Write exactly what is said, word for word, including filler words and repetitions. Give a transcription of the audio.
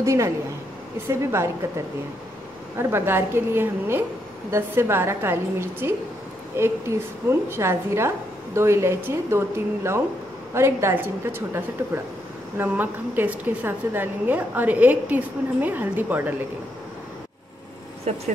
पुदीना लिया है, इसे भी बारीक कतर दिया है। और बघार के लिए हमने दस से बारह काली मिर्ची, एक टीस्पून शाहजीरा, दो इलायची, दो तीन लौंग और एक दालचीनी का छोटा सा टुकड़ा। नमक हम टेस्ट के हिसाब से डालेंगे और एक टीस्पून हमें हल्दी पाउडर लगेगा। सबसे।